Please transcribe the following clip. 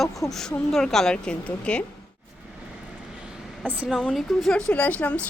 খুব সুন্দর কালার কিন্তু। ওকে, আসসালামু আলাইকুম স্যার, চলে আসলাম।